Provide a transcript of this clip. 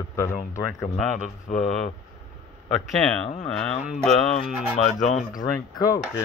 I don't drink them out of a can, and I don't drink Coke.